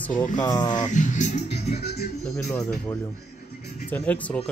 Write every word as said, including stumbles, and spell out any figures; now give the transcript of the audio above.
Rocker. Let me lower the volume. It's an X Rocker.